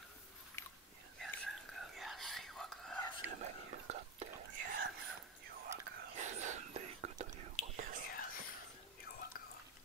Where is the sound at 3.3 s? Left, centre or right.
Right.